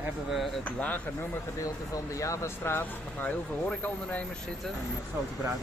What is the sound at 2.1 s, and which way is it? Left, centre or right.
Speech, left.